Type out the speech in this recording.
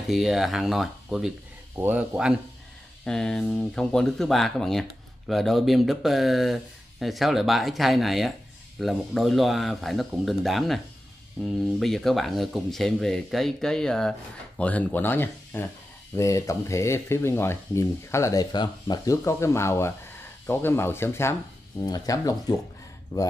Thì hàng nòi của Việt của Anh, không qua nước thứ ba các bạn nha. Và đôi BMW 603 X2 này á là một đôi loa phải nó cũng đình đám này. Bây giờ các bạn cùng xem về cái ngoại hình của nó nha. Về tổng thể phía bên ngoài nhìn khá là đẹp phải không? Mặt trước có cái màu xám xám, xám lông chuột. Và